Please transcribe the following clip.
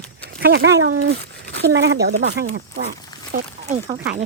ใครอยากได้ลองพิมพ์มานะครับ เดี๋ยวบอกให้นะครับว่าเฟซไอ้เขาขายใน